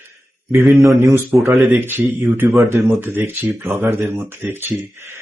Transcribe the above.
বিভিন্ন নিউজ পোর্টালে দেখছি, ইউটিউবারদের মধ্যে দেখছি, ব্লগারদের মধ্যে দেখছি।